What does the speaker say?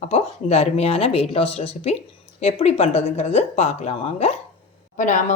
அப்போது இந்த அருமையான weight loss recipe எப்படி பண்ணுறதுங்கிறது பார்க்கலாம் வாங்க. இப்போ நாம்.